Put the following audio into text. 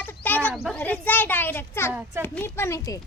आता त्याच्या घरीच जाय डायरेक्ट. चल. हा, चल. मी पण येते.